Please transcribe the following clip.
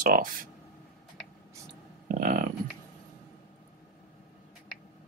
Off.